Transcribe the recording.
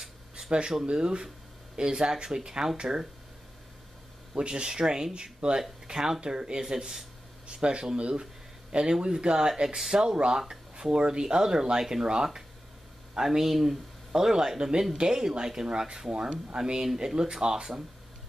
Special move is actually Counter, which is strange, but Counter is its special move. And then we've got Accelerock for the other Lycanroc. I mean, the midday Lycanroc's form. I mean, it looks awesome.